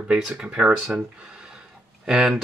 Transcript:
Basic comparison. And